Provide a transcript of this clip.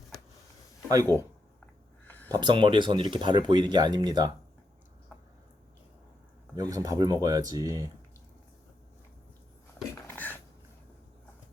아이고, 밥상머리에선 이렇게 발을 보이는 게 아닙니다. 여기선 밥을 먹어야지.